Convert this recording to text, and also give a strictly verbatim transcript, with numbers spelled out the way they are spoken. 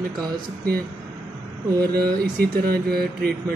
निकाल सकते हैं और इसी तरह जो है ट्रीटमेंट।